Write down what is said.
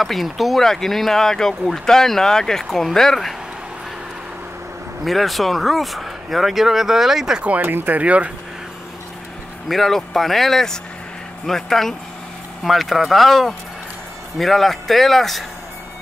Pintura, aquí no hay nada que ocultar, nada que esconder. Mira el sunroof y ahora quiero que te deleites con el interior. Mira los paneles, no están maltratados. Mira las telas.